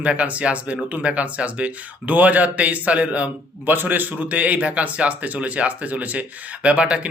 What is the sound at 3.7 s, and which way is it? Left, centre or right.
A man's voice, right.